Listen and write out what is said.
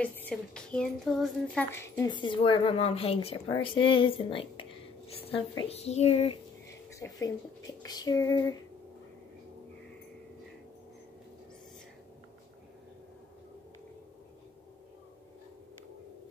There's some candles and stuff, and this is where my mom hangs her purses and like stuff right here. Here's our family picture.